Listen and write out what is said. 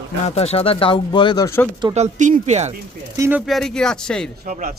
মাথা সাদা ডাউক বলে দর্শক। টোটাল 3 পেয়ার, তিনও পেয়ারই কি রাজশাহীর? সব।